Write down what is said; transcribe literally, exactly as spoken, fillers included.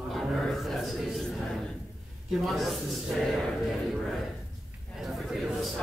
On earth as it is in heaven. Give us this day our daily bread, and forgive us.